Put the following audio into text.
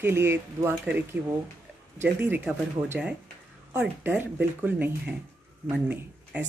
के लिए दुआ करें कि वो जल्दी रिकवर हो जाए और डर बिल्कुल नहीं है मन में।